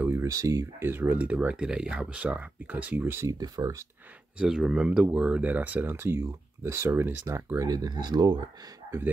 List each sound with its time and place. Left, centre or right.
0.0 s a sound: right
0.3 s speech: right
3.3 s speech: right
4.4 s speech: centre; by 7.2 s right
7.5 s speech: right